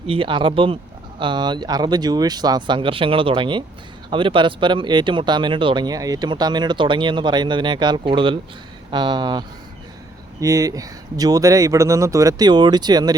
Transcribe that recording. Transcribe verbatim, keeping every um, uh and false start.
ഈ അറബും Arab Jewish സംഘർഷങ്ങൾ തുടങ്ങി. അവർ പരസ്പരം ഏറ്റുമുട്ടാൻ വേണ്ടിയിട്ട് തുടങ്ങി. ഏറ്റുമുട്ടാൻ വേണ്ടിയിട്ട് തുടങ്ങിയെന്ന് പറയുന്നതിനേക്കാൾ കൂടുതൽ ഈ ജൂതരെ ഇവിടെ നിന്ന് തുരത്തി ഓടിച്ചു എന്ന.